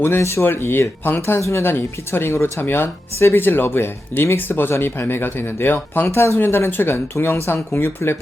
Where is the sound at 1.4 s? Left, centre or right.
Left.